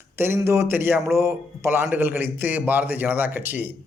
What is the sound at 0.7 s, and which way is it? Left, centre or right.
Speech, right.